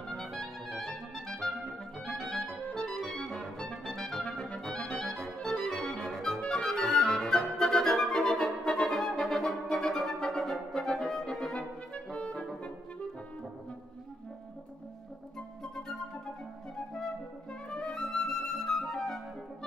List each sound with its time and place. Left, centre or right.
0.2 s clarinet: centre
2.0 s music: centre
3.1 s clarinet: centre
3.9 s clarinet: centre
4.8 s music: centre
6.1 s clarinet: centre
6.5 s music: centre
11.9 s clarinet: left
16.9 s music: centre
17.9 s flute: centre